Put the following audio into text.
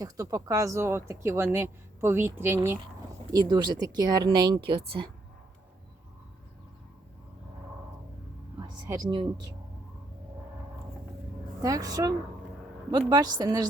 Хто показував, такі вони повітряні і дуже такі гарненькі. Оце. Ось гарнюнькі. Так що, от бачите, не.